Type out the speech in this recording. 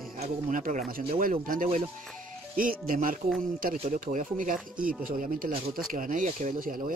Hago como una programación de vuelo, un plan de vuelo, y demarco un territorio que voy a fumigar y pues obviamente las rutas que van ahí, a qué velocidad lo voy a